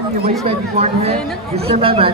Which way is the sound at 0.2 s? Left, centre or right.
Right.